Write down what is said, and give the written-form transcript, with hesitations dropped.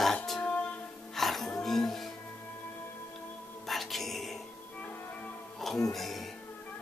هر خونی، بلکه خون.